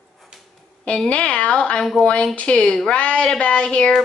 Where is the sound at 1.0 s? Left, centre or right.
Left.